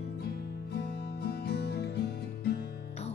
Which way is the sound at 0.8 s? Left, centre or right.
Left.